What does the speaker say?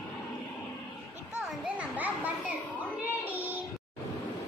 இப்போ வந்து நம்ம butter corn ready.